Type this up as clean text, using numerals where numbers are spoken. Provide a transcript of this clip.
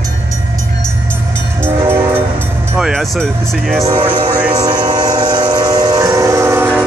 Oh yeah, it's a ES44AC.